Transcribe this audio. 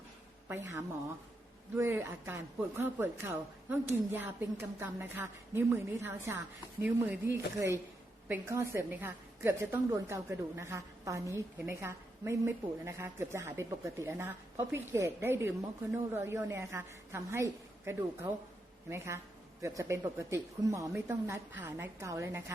ไปหาหมอด้วยอาการปวดข้อปวดเข่าต้องกินยาเป็นกำๆนะคะ นิ้วมือนิ้วเท้าชา นิ้วมือที่เคยเป็นข้อเสื่อมนะคะ เกือบจะต้องโดนเกากระดูกนะคะ ตอนนี้เห็นไหมคะ ไม่ปวดแล้วนะคะ เกือบจะหายเป็นปกติแล้วนะคะ เพราะพี่เกดได้ดื่มมอคโคโนรอยัลเนี่ยนะคะทำให้กระดูกเขาเห็นไหมคะ เกือบจะเป็นปกติ คุณหมอไม่ต้องนัดผ่านัดเกาแล้วนะคะ